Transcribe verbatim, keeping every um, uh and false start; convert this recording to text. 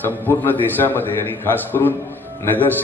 संपूर्ण देशामध्ये आणि खास करून नगर.